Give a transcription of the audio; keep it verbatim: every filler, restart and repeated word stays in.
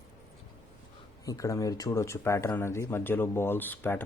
ఇక్కడ మీరు చూడొచ్చు ప్యాటర్న్ అనేది మధ్యలో బాల్స్ ప్యాటర్న్.